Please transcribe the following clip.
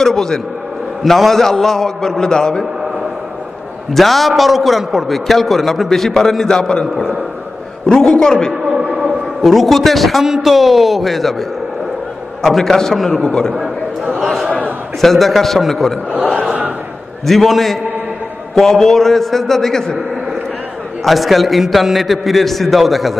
করে বোঝেন, নামাজে আল্লাহ আকবার বলে দাঁড়াবে, যা পারো কোরআন পড়বে, খেয়াল করেন আপনি বেশি পারেননি, যা পারেন পড়েন। রুকু করবে, রুকুতে শান্ত হয়ে যাবে। আপনি কার সামনে রুকু করেন? সেজদা কার সামনে করেন? জীবনে কবরে সেজদা দেখেছেন? আজকাল ইন্টারনেটে পীরের সিজদাও দেখা যায়।